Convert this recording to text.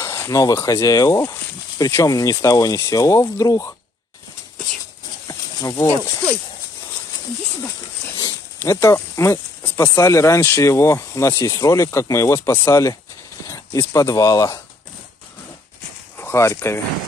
Новых хозяевов. Причем ни с того ни с сего вдруг. Вот. Стой! Иди сюда. Это мы спасали раньше его. У нас есть ролик, как мы его спасали из подвала в Харькове.